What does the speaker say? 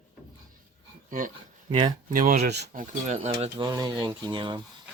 Nie. Nie? Nie możesz. Akurat nawet wolnej ręki nie mam.